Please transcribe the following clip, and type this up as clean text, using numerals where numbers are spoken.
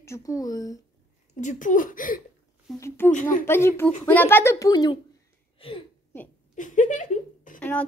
Du coup... Du pou. Du pou, non, pas du pou. On n'a pas de pou, nous. Mais... Alors,